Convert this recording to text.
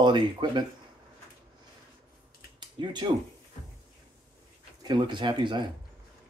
Quality equipment. You too can look as happy as I am.